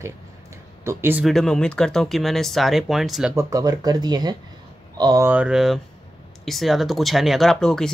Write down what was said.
तो इस वीडियो में उम्मीद करता हूँ कि मैंने सारे पॉइंट्स लगभग कवर कर दिए हैं और इससे ज़्यादा तो कुछ है नहीं। अगर आप लोगों को किसी